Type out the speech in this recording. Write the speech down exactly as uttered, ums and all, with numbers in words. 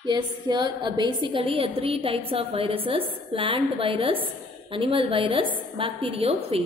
Yes, here uh, basically uh, three types of viruses: plant virus, animal virus, bacteriophage.